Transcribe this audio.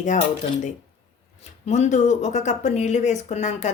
అవుతుంది. ముందు ఒక కప్పు నీళ్లు వేసుకున్నాం కదా.